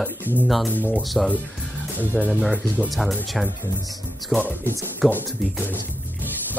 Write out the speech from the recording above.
None more so than America's Got Talent, The Champions. It's got to be good.